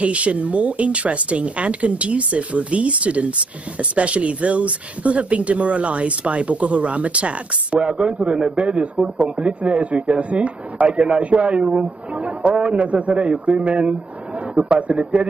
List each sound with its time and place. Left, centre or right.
0.0 s speech: right